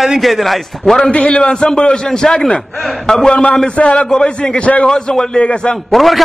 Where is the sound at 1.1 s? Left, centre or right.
Left.